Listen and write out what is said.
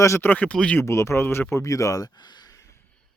Навіть трохи плодів було, правда, вже пооб'їдали.